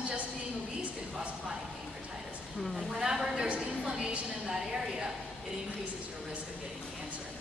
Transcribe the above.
Just being obese can cause chronic pancreatitis. And whenever there's inflammation in that area, it increases your risk of getting cancer.